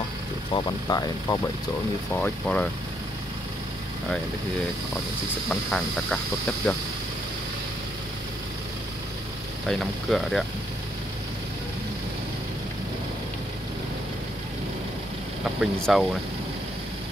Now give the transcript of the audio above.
Từ Ford bán tải đến Ford 7 chỗ như Ford Explorer. Đây thì có những chính sách bán hàng giá cả tốt nhất được. Tay nắm cửa đấy ạ. Nắp bình dầu này.